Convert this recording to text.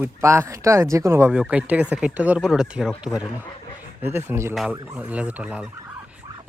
ওই পাখটা যে কোনোভাবে ও কাইটটা গেছে, কাইটটা দেওয়ার পর ওটার থেকে রক্ত বেরোলো। এই দেখছেন যে লাল লেজটা লাল।